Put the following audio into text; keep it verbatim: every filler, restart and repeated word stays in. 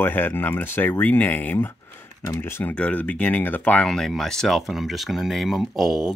Ahead and I'm gonna say rename. I'm just gonna go to the beginning of the file name myself, and I'm just gonna name them old.